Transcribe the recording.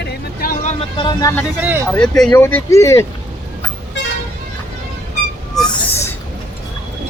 अरे ते येऊ दे की.